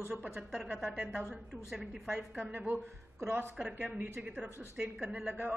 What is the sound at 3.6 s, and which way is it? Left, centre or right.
Speech, right.